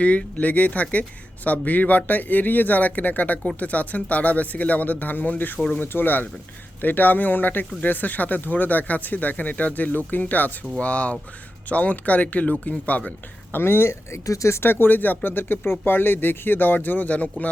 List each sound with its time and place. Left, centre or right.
0.0 s speech: left
13.5 s speech: left
14.6 s speech: left